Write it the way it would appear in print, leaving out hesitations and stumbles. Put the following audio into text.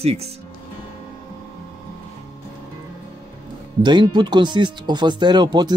6. The input consists of a stereo